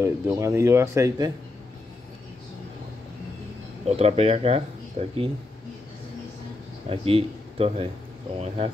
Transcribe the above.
De un anillo de aceite. Otra pega acá, está aquí. Aquí, entonces, como es.